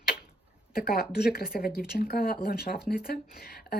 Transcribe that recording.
Така дуже красива дівчинка, ландшафтниця.